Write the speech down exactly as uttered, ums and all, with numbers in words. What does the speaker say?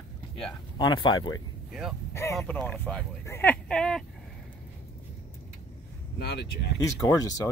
Yeah. On a five weight. Yep. Pumping on a five weight. Not a jack. He's gorgeous though.